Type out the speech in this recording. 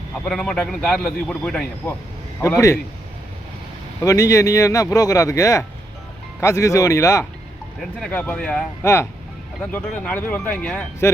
அப்புறம் என்னமோ டக்குன்னு காரில் தூக்கி போட்டு போயிட்டாங்க. போ. எப்படி? அப்போ நீங்கள் என்ன புரோக்கரா? அதுக்கு காசு கீசு வாங்கினீங்களா? டென்ஷனை கிளப்பாதையா. ஆ. அதான் சொல்றது, 4 பேர் வந்தாங்க. சரி.